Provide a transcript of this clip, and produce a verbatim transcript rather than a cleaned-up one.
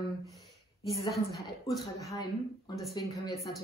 Diese Sachen sind halt ultra geheim und deswegen können wir jetzt natürlich